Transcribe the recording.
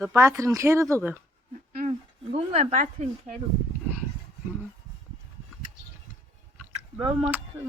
તો પાથરીને ખેર્યું હતું કે? ગુંગા પાથરીને ખેરું. બહુ મસ્ત.